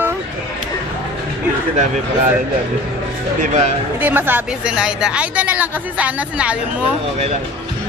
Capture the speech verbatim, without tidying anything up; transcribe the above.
Hindi sinabi pangalan niya. Di ba? Hindi masabi si Aida. Aida na lang kasi sana sinabi mo. Okay lang.